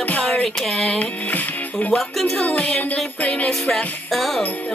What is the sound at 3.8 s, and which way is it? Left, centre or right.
Speech, left.